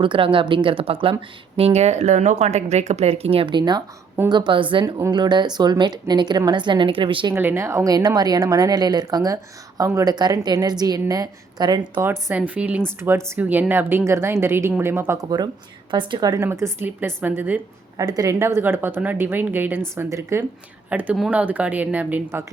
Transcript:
கொடுக்குறாங்க அப்படிங்கிறத பார்க்கலாம். நீங்கள் நோ கான்டாக்ட் பிரேக்கப்பில் இருக்கீங்க அப்படின்னா உங்கள் பர்சன், உங்களோட சோல்மேட் நினைக்கிற, மனசில் நினைக்கிற விஷயங்கள் என்ன, அவங்க என்ன மாதிரியான மனநிலையில் இருக்காங்க, அவங்களோட கரண்ட் எனர்ஜி என்ன, current thoughts and feelings towards you என்ன அப்படிங்கிறதான் இந்த ரீடிங் மூலியமாக பார்க்க போகிறோம். ஃபஸ்ட்டு கார்டு நமக்கு ஸ்லீப்லெஸ் வந்தது. அடுத்து ரெண்டாவது கார்டு பார்த்தோம்னா டிவைன் கைடன்ஸ் வந்திருக்கு. அடுத்து மூணாவது கார்டு என்ன அப்படின்னு பார்க்கலாம்.